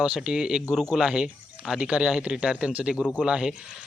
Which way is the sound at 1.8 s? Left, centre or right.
Right.